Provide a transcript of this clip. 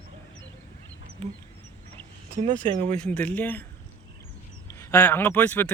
சின்ன எங்கே போயிடுச்சுன்னு தெரியலையே. அங்கே போயிடுச்சு.